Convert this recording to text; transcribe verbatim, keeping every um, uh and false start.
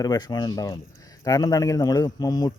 വിഷമമാണ് ഉണ്ടാവുന്നത്. കാരണം എന്താണെങ്കിൽ നമ്മൾ മമ്മൂട്ടി.